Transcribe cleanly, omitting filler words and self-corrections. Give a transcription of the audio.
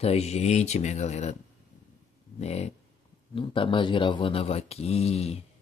Gente, minha galera, né? Não tá mais gravando a Avakin.